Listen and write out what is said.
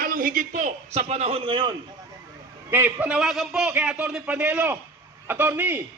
Lalong higit po sa panahon ngayon. Okay, panawagan po kay Attorney Panelo. Attorney,